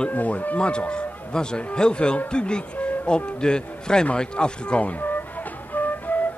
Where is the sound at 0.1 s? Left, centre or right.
Left.